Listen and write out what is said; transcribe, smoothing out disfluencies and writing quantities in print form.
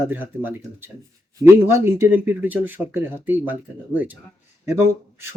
তাদের হাতে মালিকানা ছেড়ে। মিনওয়াইল ইন্টারিম পিরিয়ডের জন্য সরকারের হাতেই মালিকানা রয়ে যাবে এবং।